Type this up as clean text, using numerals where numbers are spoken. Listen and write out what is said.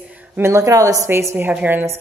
I mean, look at all the space we have here in this